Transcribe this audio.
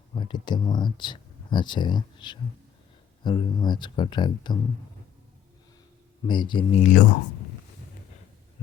বাটিতে মাছ আছে, সব রুই মাছ কটা একদম ভেজে নিল।